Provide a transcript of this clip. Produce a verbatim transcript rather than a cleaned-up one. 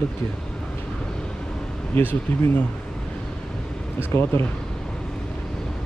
Есть вот именно эскалатор.